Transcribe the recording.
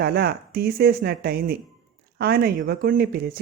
తల తీసేసినట్టయింది. ఆయన యువకుణ్ణి పిలిచి.